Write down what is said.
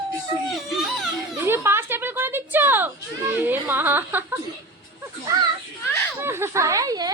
দিদি 5 টেবিল করে দিচ্ছ? এ মা। এই।